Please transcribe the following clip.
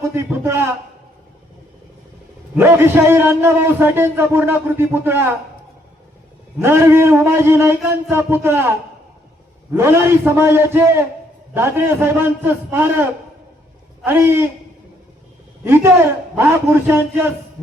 पुतळा, लोकशाहीर अण्णाभाऊ साठेंचा पूर्णाकृती पुतळा, नरवीर उमाजी नाईकांचा पुतळा, लोणारी समाजाचे दादरे साहेबांचं स्मारक आणि इतर महापुरुषांच्या.